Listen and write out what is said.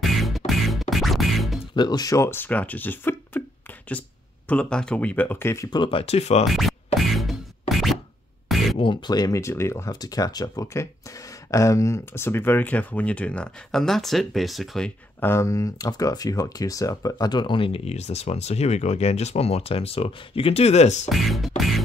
Little short scratches, just foot, foot, just pull it back a wee bit, okay? If you pull it back too far, it won't play immediately, it'll have to catch up, okay? So be very careful when you're doing that. And that's it, basically. I've got a few hot cues set up, but I don't only need to use this one. So here we go again, just one more time. So you can do this.